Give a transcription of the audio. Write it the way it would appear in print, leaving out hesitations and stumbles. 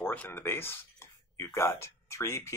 Fourth in the base. You've got 3